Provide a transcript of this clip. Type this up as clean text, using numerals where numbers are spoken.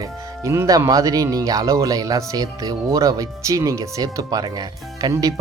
இந்த மாதிரி நீங்கள் அளவில் எல்லாம் சேர்த்து ஊற வச்சு நீங்கள் சேர்த்து பாருங்கள். கண்டிப்பாக.